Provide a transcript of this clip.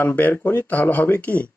বের করি তাহলে হবে কি?